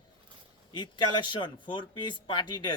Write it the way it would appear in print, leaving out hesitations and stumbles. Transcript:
Eid collection 4 piece party dress.